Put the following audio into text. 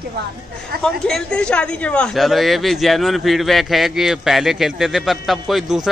हम खेलते हैं शादी के बाद। चलो ये भी जेन्युइन फीडबैक है कि पहले खेलते थे पर तब कोई दूसरा।